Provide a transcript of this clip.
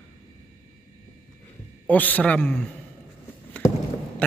Osram.